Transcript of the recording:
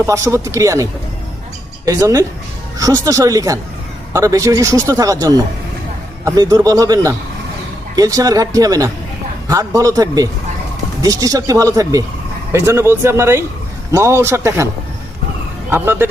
পার্শ্ববর্তী ক্রিয়া নেই। এই জন্যই সুস্থ শরীরই খান, আরও বেশি বেশি সুস্থ থাকার জন্য। আপনি দুর্বল হবেন না, ক্যালসিয়ামের ঘাটতি হবে না, হার্ট ভালো থাকবে, দৃষ্টিশক্তি ভালো থাকবে। এই জন্য বলছি আপনারা এই মহা ঔষধটা খান। আপনাদের।